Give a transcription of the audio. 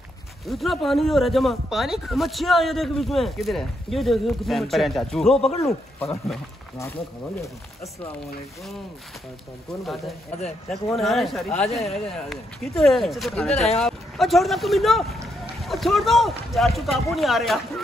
इतना पानी हो रहा है जमा। पानी मच्छियाँ ये देख बीच में। किधर है? ये देख कितनी मच्छियाँ। हैं चाचू। दो पकड़ लूं? पकड़ लो। रात में खावांगे। अस्सलाम वालेकुम। कौन बोलता है? कौन है? आ जाए आ जाए आ जाए। किधर है? इधर है आप। छोड़ दो तुम इन्नो, छोड़ दो। चाचू काबू नहीं आ रहे आप।